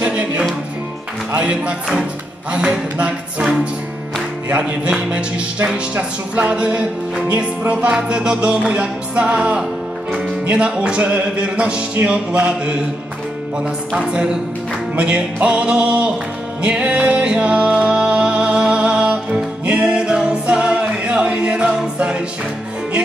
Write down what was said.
Nie miód, a jednak cud, a jednak cud. Ja nie wyjmę ci szczęścia z szuflady, nie sprowadzę do domu jak psa, nie nauczę wierności ogłady, bo na spacer mnie ono, nie ja. Nie dąsaj, oj, nie dąsaj się, nie.